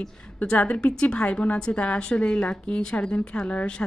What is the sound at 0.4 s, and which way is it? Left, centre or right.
A woman's voice, left.